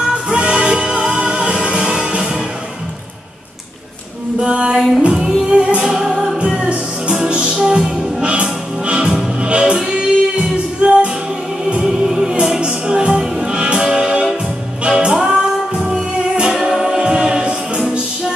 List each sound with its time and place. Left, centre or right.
0.1 s music: right
4.4 s music: right
5.8 s music: centre
6.4 s music: centre
11.8 s music: centre
16.6 s choir: centre